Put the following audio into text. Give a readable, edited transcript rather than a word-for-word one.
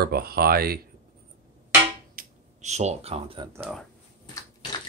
A high salt content though.